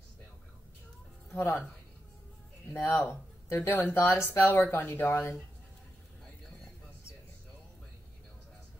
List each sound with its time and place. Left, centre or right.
1.3 s speech: left
2.7 s speech: left